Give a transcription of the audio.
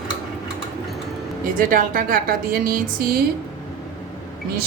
এই যে ডালটা গাটা দিয়ে নিয়েছি।